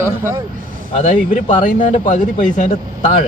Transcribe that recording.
അതായത് ഇവര് പറയുന്നതിന്റെ പകുതി പൈസേന്റെ താഴെ.